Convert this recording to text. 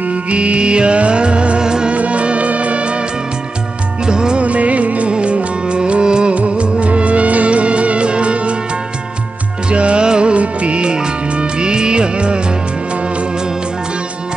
যুগীয়া ধনে মোৰ যাউতি যুগীয়া।